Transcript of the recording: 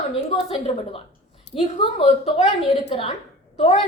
அவன் எங்கோ சென்று விடுவான். இங்கும் ஒரு தோழன் இருக்கிறான். தோழன்.